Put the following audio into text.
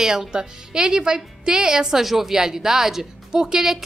Ele vai ter essa jovialidade porque ele é